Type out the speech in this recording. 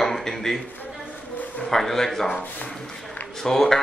Come in the final exam. So.